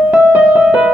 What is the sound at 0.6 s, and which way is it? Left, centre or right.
Music, centre.